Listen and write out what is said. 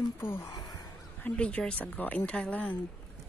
Temple, 100 years ago in Thailand.